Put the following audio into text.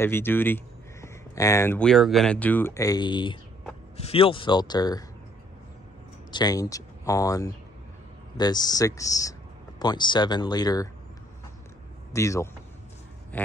Heavy duty, and we are gonna do a fuel filter change on this 6.7 liter diesel.